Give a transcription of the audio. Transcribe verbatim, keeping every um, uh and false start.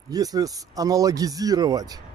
Если аналогизировать.